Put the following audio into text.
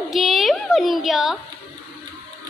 Game बन गया।